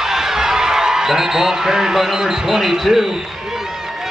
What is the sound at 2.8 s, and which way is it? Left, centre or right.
Speech, centre.